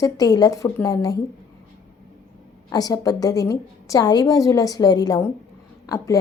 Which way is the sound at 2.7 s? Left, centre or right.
Centre.